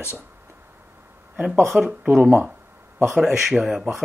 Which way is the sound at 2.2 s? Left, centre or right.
Right.